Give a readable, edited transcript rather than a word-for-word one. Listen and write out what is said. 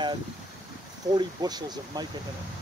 Had 40 bushels of mica in it.